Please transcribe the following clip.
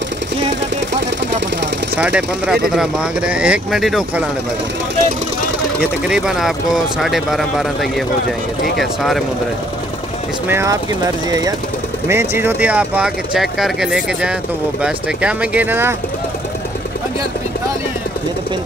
15.5 15 मांग रहे हैं। एक मिनट ही खलाने भाई। ये तकरीबन आपको 12.5 12 तक ये हो जाएंगे, ठीक है, सारे मुंदरे। इसमें आपकी मर्जी है यार, मेन चीज़ होती है आप आके चेक करके लेके जाएं तो वो बेस्ट है। क्या महंगे ना ये तो।